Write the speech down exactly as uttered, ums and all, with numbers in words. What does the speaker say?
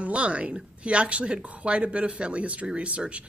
Online. He actually had quite a bit of family history research.